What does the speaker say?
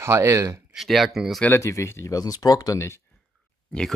HL, Stärken ist relativ wichtig, weil sonst prockt er nicht. Ihr